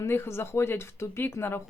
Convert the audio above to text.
Них заходять в тупик на рахунок.